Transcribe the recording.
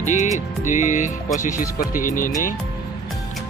Jadi di posisi seperti ini nih.